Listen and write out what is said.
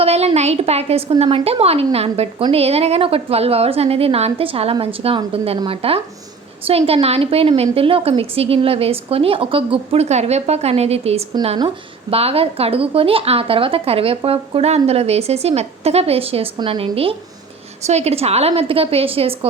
ఒకవేళ night pack వేసుకుందామంటే morning నానబెట్టుకోండి. ఏదైనా కానీ ఒక 12 అవర్స్ అనేది నానితే చాలా మంచిగా ఉంటుందన్నమాట. సో ఇంకా నానిపోయిన మెంతుల్లో ఒక మిక్సీ గిన్నెలో వేసుకొని ఒక గుప్పుడు కరివేపాకు అనేది తీసుకున్నాను. బాగా కడుగుకొని ఆ తర్వాత కరివేపాకు కూడా అందులో వేసేసి మెత్తగా పేస్ట్ చేసుకున్నానండి. సో ఇక్కడ చాలా మెత్తగా పేస్ట్ చేసుకోవాలి.